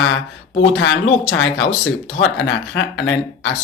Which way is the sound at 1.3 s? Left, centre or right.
Left.